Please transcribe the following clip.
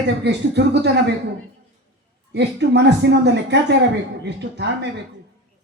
ಎಷ್ಟು ಚುರುಕುತನ ಬೇಕು, ಎಷ್ಟು ಮನಸ್ಸಿನ ಒಂದು ಲೆಕ್ಕಾಚಾರ ಬೇಕು, ಎಷ್ಟು ತಾಳ್ಮೆ ಬೇಕು.